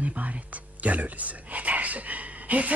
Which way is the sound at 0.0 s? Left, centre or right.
Right.